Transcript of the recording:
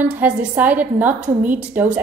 Has decided not to meet those.